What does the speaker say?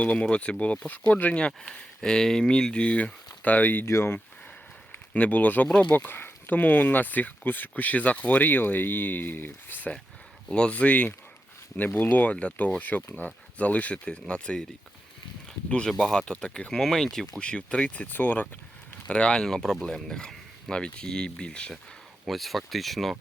Минулому році було пошкодження мільдію та оїдіум, не було ж обробок, тому у нас ці кущі захворіли і все. Лози не було для того, щоб залишити на цей рік. Дуже багато таких моментів, кущів 30-40, реально проблемних, навіть є й більше. Ось фактично.